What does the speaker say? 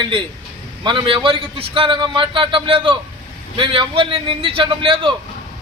మనం ఎవరికి దుష్కారంగా మాట్లాడటం లేదు, మేము ఎవరిని నిందించడం లేదు.